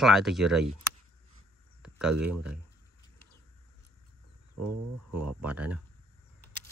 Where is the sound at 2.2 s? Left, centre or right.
Centre.